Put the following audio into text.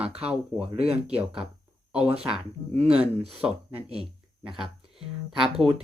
เข้าหัวเรื่องเกี่ยวกับอวสานเงินสดนั่นเองนะครับ ถ้าพูด